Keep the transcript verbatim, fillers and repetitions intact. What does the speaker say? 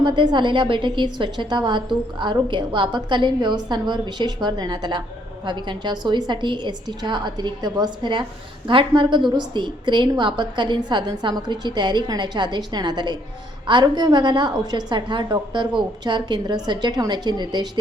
मध्ये झालेल्या बैठकीत स्वच्छता, वाहतूक, आरोग्य व आपत्कालीन व्यवस्थांवर विशेष भर देण्यात आला. भाविकांच्या सोयीसाठी एस टीच्या अतिरिक्त बस फेऱ्या, घाटमार्ग दुरुस्ती, क्रेन व आपत्कालीन साधनसामग्रीची तयारी करण्याचे आदेश देण्यात आले. आरोग्य विभागाला औषधसाठा, डॉक्टर व उपचार केंद्र सज्ज ठेवण्याचे निर्देश.